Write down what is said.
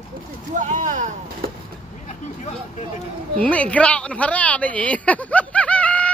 Mĭ grao anŭn phara đĕ.